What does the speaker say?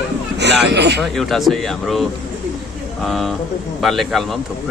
लागेको छ। एउटा चाहिँ हाम्रो बाल्यकालमा पनि थुप्रै।